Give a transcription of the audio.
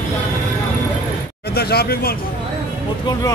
పెద్ద shopping mall sir, మొత్తుకుంటున్నాం.